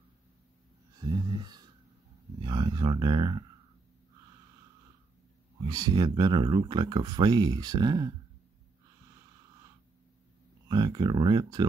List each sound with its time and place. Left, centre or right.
0.9 s a sound: centre
2.4 s speech: centre
5.7 s speech: centre
10.7 s speech: centre